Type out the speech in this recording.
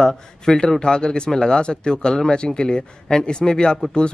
Filter उठा करके इसमें लगा सकते हो कलर मैचिंग के लिए। एंड इसमें भी आपको टूल्स।